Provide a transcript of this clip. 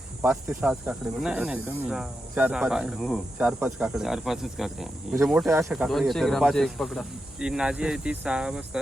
5 ते 6 काकडे बसत नाही नाही, असतील. कमी. चार पाच. हो. चार पाच काकडे. चार पाचच काकडे. म्हणजे मोठ्या अशा काकडे घेतल्या तर 200 ग्रामचे पाच. एक पकडा. ती नाजी आहे ती 6 बसतात.